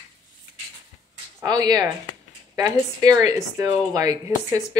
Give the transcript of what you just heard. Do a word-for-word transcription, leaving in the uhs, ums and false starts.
Oh, yeah. That his spirit is still, like, his, his spirit.